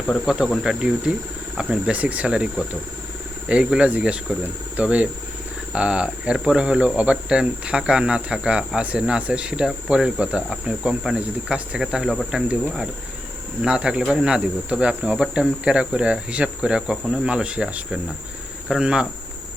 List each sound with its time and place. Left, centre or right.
0.3 s speech: centre
12.3 s speech: centre